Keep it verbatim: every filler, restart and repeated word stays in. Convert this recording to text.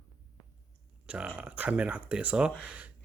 자, 카메라 확대해서.